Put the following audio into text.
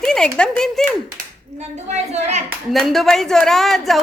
तीन, एकदम तीन तीन. नंदुबाई जोरात. नंदुबाई जोरात जाऊ.